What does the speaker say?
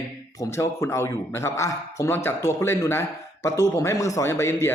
ผมเชื่อว่าคุณเอาอยู่นะครับอ่ะผมลองจัดตัวผู้เล่นดูนะ ประตูผมให้มือสองอย่างบายินเดีย